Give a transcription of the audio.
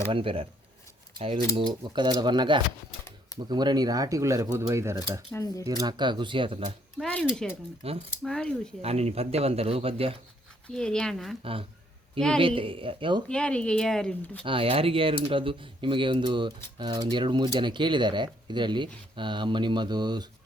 ಪನ್ಪೆರಾರು ಐದುಂಬು ಬೊಕ್ಕದಾದ ಬನ್ನಗ ಬೊಕ್ಕ ಮುರ ನೀರು ಆಟಿಗುಳ್ಳಾರೆ ಪೋದು ಬೈದಾರತ. ಅಂದೆ. ಇರ್ನ ಅಕ್ಕ ಖುಷಿ ಆತಂಡ? ಭಾರಿ ಖುಷಿ ಆಯ್ತು. ಹಾಂ. ಭಾರಿ ಖುಷಿ ಆಯ್ತು. ನೀನು ಪದ್ಯ ಬಂತಾರೆ ಪದ್ಯ. ಏರಿಯಾಣ. ಹಾಂ, ಇನ್ನು ಬೇತೆ ಯಾವ? ಯಾರಿಗೆ ಯಾರುಂಟು? ಹಾಂ, ಯಾರಿಗೆ ಯಾರುಂಟು ಅದು ನಿಮಗೆ ಒಂದು ಎರಡು ಮೂರು ಜನ ಕೇಳಿದ್ದಾರೆ ಇದರಲ್ಲಿ. ಅಮ್ಮ ನಿಮ್ಮದು.